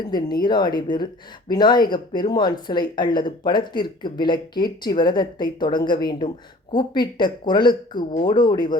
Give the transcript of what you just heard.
நீராடி விநாயகப் பெருமான் சிலை அல்லது படத்திற்கு விளக்கேற்றி விரதத்தை தொடங்க வேண்டும். கூப்பிட்ட குரலுக்கு ஓடோடி.